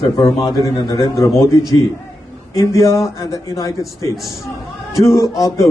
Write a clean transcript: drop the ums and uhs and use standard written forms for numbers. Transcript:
Paramadaniya Narendra Modi ji, India and the United States, two of the